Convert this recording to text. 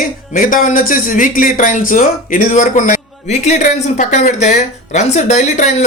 మిగతా వచ్చేసి weekly trains 8 వరకు ఉన్నాయి. వీక్లీ ట్రైన్స్ పక్కన పెడితే రన్స్ డైలీ ట్రైన్లు.